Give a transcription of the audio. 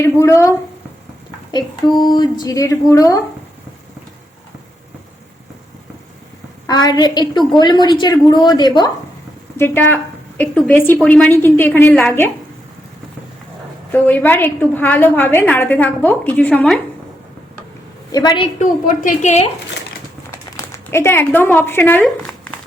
গুঁড়ো, একটু জিরের গুঁড়ো আর একটু গোলমরিচের গুঁড়ো দেব, যেটা একটু বেশি পরিমাণই কিন্তু এখানে লাগে। তো এবার একটু ভালোভাবে নাড়াতে থাকবো কিছু সময়। এবারে একটু উপর থেকে, এটা একদম অপশনাল।